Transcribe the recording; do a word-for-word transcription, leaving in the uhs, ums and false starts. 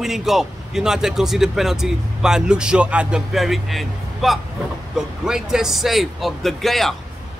Winning goal. United conceded penalty by Luke Shaw at the very end. But the greatest save of De Gea.